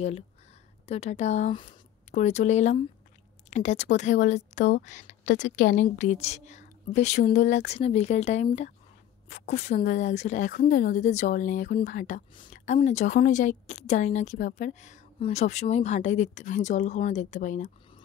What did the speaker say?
গেল। তো টাটা করে চলে এলাম। এটা হচ্ছে কোথায় বলো তো? এটা হচ্ছে ক্যানিং ব্রিজ। বেশ সুন্দর লাগছে না বিকেল টাইমটা? খুব সুন্দর লাগছিলো। এখন তো নদীতে জল নেই, এখন ভাটা। আমি না যখনই যাই জানি না কী ব্যাপার, সবসময় ভাটাই দেখতে পাই, জল কখনো দেখতে পাই না।